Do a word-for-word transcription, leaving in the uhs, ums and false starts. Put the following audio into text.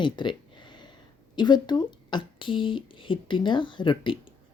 ಸ್ನೇಹಿತರೆ, ಇವತ್ತು ಅಕ್ಕಿ ಹಿಟ್ಟಿನ ರೊಟ್ಟಿ.